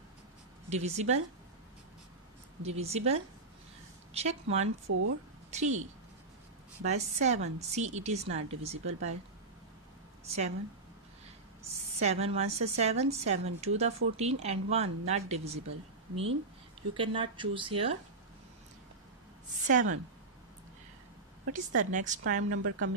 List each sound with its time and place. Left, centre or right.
0.7 s a woman's voice: right
2.6 s a woman's voice: centre
4.9 s speech: right
5.5 s a woman's voice: right
6.8 s a woman's voice: right
10.2 s a woman's voice: centre
12.0 s a woman's voice: centre
16.9 s speech: centre
19.7 s a woman's voice: right
21.5 s a woman's voice: right
22.5 s a woman's voice: right